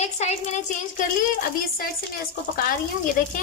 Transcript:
एक साइड मैंने चेंज कर ली, अभी इस साइड से मैं इसको पका रही हूँ। ये देखें।